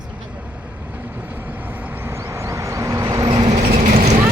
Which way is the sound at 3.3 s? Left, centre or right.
Right.